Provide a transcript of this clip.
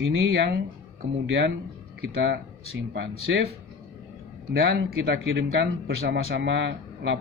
Ini yang kemudian kita simpan, save, dan kita kirimkan bersama-sama.